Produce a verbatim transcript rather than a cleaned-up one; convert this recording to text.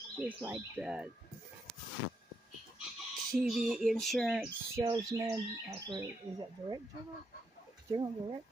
Just like the T V insurance salesman uh, for, is that Direct General? General Direct?